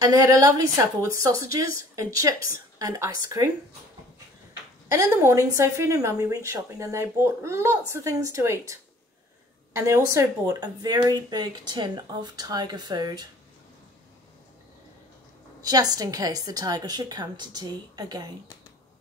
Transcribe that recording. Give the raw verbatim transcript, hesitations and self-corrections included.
And they had a lovely supper with sausages and chips and ice cream. And in the morning, Sophie and her mummy went shopping and they bought lots of things to eat. And they also bought a very big tin of tiger food, just in case the tiger should come to tea again.